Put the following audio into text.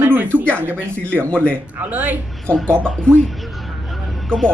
ดูดิทุกอย่างจะเป็นสีเหลืองหมดเลย เอาเลย ของก๊อฟอะอุ้ย ก็บอก